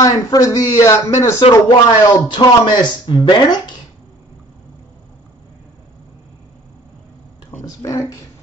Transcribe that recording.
For the Minnesota Wild, Thomas Vanek. Thomas Vanek.